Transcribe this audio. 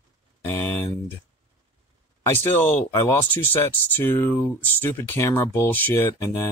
And I lost 2 sets to stupid camera bullshit, and then